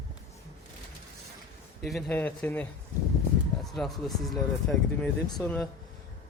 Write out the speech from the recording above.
Evin həyətini ətraflı sizlərə təqdim edim. Sonra.